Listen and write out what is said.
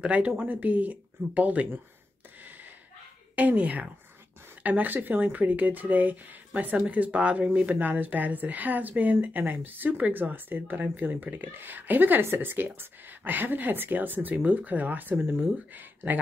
But I don't want to be balding. Anyhow, I'm actually feeling pretty good today. My stomach is bothering me, but not as bad as it has been. And I'm super exhausted, but I'm feeling pretty good. I even got a set of scales. I haven't had scales since we moved because I lost them in the move. And I got